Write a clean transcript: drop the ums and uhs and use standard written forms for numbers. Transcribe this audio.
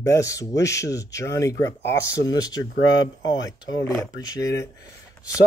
Best wishes, Johnny Grubb. Awesome, Mr. Grubb. Oh, I totally appreciate it. So.